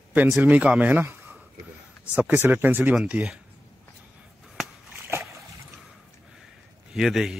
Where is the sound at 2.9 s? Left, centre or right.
Centre.